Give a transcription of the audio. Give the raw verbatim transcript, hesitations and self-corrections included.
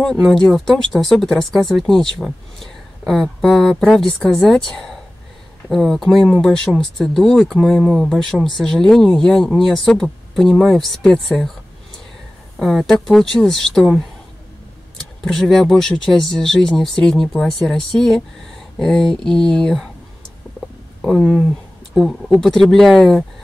Но дело в том, что особо-то рассказывать нечего. По правде сказать, к моему большому стыду и к моему большому сожалению, я не особо понимаю в специях. Так получилось, что, проживя большую часть жизни в средней полосе России и употребляя